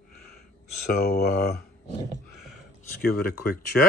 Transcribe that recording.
So let's give it a quick check.